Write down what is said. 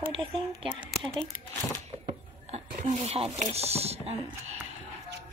I think. Yeah, I think. And we had this.